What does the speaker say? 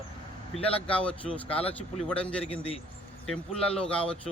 పిల్లలకు కావచ్చు స్కాలర్షిప్లు ఇవ్వడం జరిగింది. టెంపుల్లలో కావచ్చు.